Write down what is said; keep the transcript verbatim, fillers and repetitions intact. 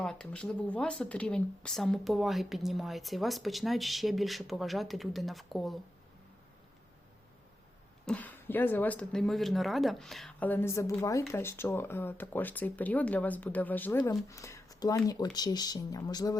Можливо, у вас от рівень самоповаги піднімається, і вас починають ще більше поважати люди навколо. Я за вас тут неймовірно рада, але не забувайте, що також цей період для вас буде важливим в плані очищення. Можливо,